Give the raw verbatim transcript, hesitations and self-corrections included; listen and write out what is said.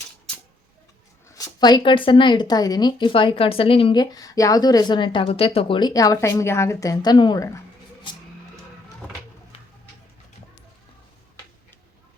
Five ಕಾರ್ಡ್ಸನ್ನು ಇಡ್ತಾ ಇದ್ದೀನಿ. ಈ ಫೈವ್ ಕಾರ್ಡ್ಸಲ್ಲಿ ನಿಮಗೆ ಯಾವುದು ರೆಸೊನೇಟ್ ಆಗುತ್ತೆ ತಗೊಳ್ಳಿ, ಯಾವ ಟೈಮಿಗೆ ಆಗುತ್ತೆ ಅಂತ ನೋಡೋಣ.